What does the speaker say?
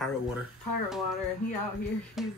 Pirate water. Pirate water, and he out here, he's